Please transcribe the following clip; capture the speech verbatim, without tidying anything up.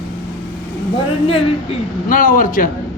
बरं नेली की. नळावरच्या.